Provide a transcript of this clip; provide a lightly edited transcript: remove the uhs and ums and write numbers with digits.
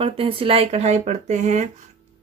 पढ़ते हैं, सिलाई कढ़ाई पढ़ते हैं।